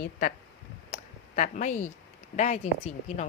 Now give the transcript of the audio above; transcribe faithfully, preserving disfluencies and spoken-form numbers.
ตัด ตัดไม่ได้จริงๆพี่น้อง